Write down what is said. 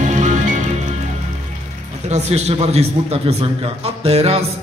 A teraz jeszcze bardziej smutna piosenka. A teraz.